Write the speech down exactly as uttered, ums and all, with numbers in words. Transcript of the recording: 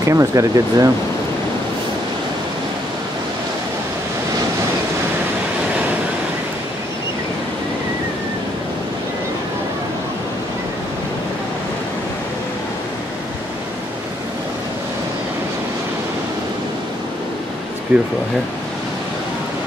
Camera's got a good zoom. It's beautiful out here.